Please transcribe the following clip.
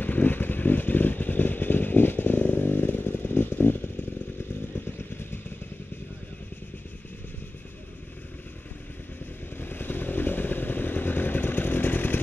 (no speech)